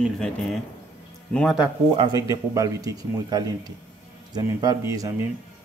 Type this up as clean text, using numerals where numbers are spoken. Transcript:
2021, nou atake w avèk des probabilités ki muy caliente. Zanmi m, pa bliye zanmi m.